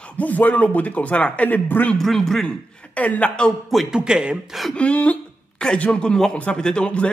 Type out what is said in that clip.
Vous voyez Lolo Beauté comme ça là, elle est brune, brune, brune. Elle a un couetouquet. Quand elle dit même que noir comme ça, peut-être vous allez